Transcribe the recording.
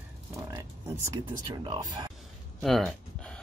All right, let's get this turned off. All right.